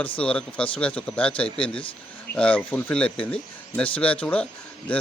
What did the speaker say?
వరకు first batch ఒక batch అయిపోయింది, ఫుల్ఫిల్ అయిపోయింది. నెక్స్ట్ బ్యాచ్ కూడా.